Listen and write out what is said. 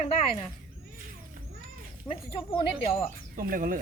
ได้นะ มันสีชมพูนิดเดียวอ่ะ ต้มแล้วก็เลอะ